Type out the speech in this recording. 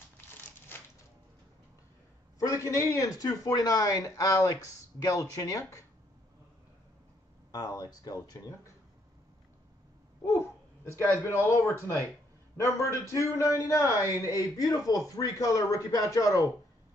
For the Canadiens, 249, Alex Galchenyuk. Alex Galchenyuk. Woo! This guy's been all over tonight. Number to 299, a beautiful three-color rookie patch auto.